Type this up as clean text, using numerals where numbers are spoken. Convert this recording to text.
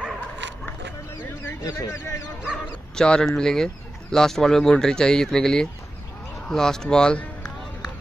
4 run मिलेंगे। Last ball में boundary चाहिए जीतने के लिए। Last ball.